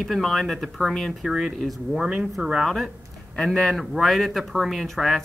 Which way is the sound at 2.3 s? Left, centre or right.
Centre.